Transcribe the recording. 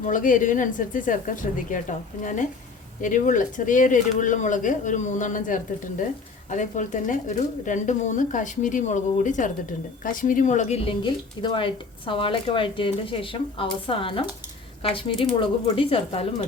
മുളക് എരിവിനനുസരിച്ച് ചേർക്കാൻ ശ്രദ്ധിക്കുക കേട്ടോ. അപ്പം ഞാൻ ചെറിയൊരു എരിവുള്ള മുളക് ഒരു 3 എണ്ണം ചേർത്തിട്ടുണ്ട്. അതേപോലെ തന്നെ ഒരു 2-3 കാശ്മീരി മുളക് കൂടി ചേർത്തിട്ടുണ്ട്. കാശ്മീരി മുളക് ഇല്ലെങ്കിൽ ഇത് സവാളയൊക്കെ വഴറ്റിയതിന്റെ ശേഷം അവസാനം കാശ്മീരി മുളക് പൊടി ചേർത്താലും മതി.